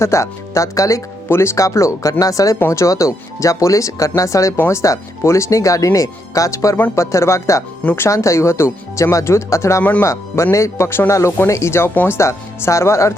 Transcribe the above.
થતાં તાત્કાલિક પોલીસ કાફલો ઘટના સ્થળે પહોંચ્યો હતો. જ્યાં પોલીસ ઘટના સ્થળે પહોંચતા પોલીસની ગાડીને કાચ પર પણ પથ્થર વાગતા નુકસાન થયું હતું. જેમાં જૂથ અથડામણમાં બંને પક્ષોના લોકોને ઈજાઓ પહોંચતા સારવાર અર્થે.